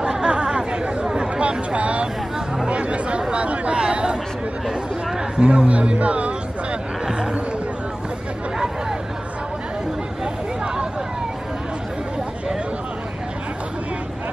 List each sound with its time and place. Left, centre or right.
0.0 s chatter: right
1.8 s vehicle: right
2.7 s speech: right
5.4 s speech: right
10.2 s a sound: right